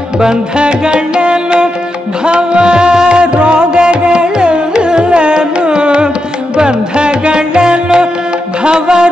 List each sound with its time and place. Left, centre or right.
0.2 s music: right